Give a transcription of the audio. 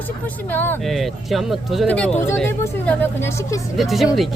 싶으시면 예, 지금 한번 도전해보려고 그냥 도전해 보시려면 그냥 시키시면 근데 드신 분도.